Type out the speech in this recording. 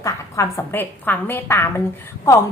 กาสความสำเร็จความเมตตามันกอง